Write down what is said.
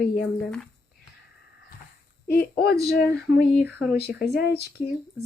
Приємне. І отже, мої хороші хазяєчки,